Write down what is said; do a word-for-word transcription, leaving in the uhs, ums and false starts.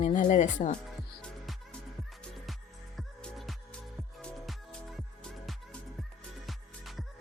നല്ല രസമാണ്.